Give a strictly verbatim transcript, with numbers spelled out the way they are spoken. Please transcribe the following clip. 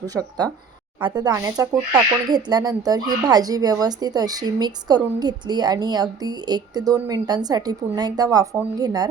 शकता. आता दाण्याचा कूट टाकून घेतल्यानंतर ही भाजी व्यवस्थित अशी मिक्स करून घेतली आणि अगदी एक ते दोन मिनिटांसाठी पुन्हा एकदा वाफवून घेणार.